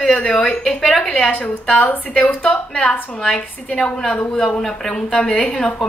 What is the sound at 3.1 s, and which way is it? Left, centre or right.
A woman's voice, centre.